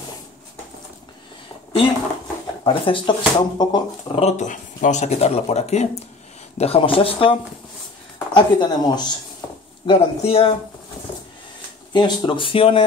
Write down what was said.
Y parece esto que está un poco roto. Vamos a quitarlo por aquí. Dejamos esto. Aquí tenemos garantía, instrucciones.